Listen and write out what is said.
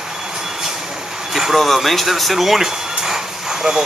Que provavelmente deve ser o único para voltar.